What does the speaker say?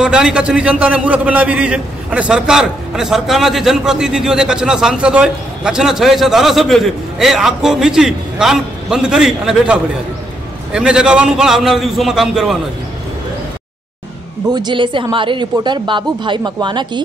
અદાણી કચ્છની જનતાને મૂર્ખ બનાવી રહી છે અને સરકાર અને સરકારના જે જનપ્રતિનિધિઓ છે, કચ્છના સાંસદ હોય, કચ્છના 6 6 ધારાસભ્યો છે, એ આંખો મીચી કાન બંધ કરી અને બેઠા પડ્યા છે. એમને જગાવવાનું પણ આવનારા દિવસોમાં કામ કરવાના છે. भुज जिले से हमारे रिपोर्टर बाबू भाई मकवाना की।